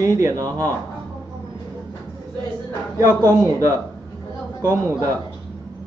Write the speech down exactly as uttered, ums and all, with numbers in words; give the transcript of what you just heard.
一点哦哈，要公母的，公母的。